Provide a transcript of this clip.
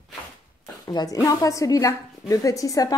Vas-y. Non, pas celui-là. Le petit sapin.